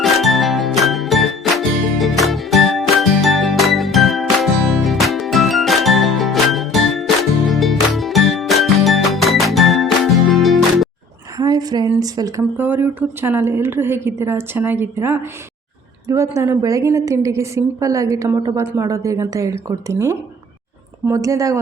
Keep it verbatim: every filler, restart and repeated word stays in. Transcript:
Hi friends, welcome to our YouTube channel. ಎಲ್ಲರೂ ಹೇಗಿದ್ದೀರಾ? ಚೆನ್ನಾಗಿದ್ದೀರಾ? ಇವತ್ತು ನಾನು ಬೆಳಗಿನ ತಿಂಡಿಗೆ ಸಿಂಪಲ್ಲಾಗಿ ಟೊಮೊಟೊ ಬಾತ್ ಮಾಡೋದು ಹೇಗಂತ ಹೇಳ್ಕೊಡ್ತೀನಿ. ಮೊದಲನೇದಾಗಿ.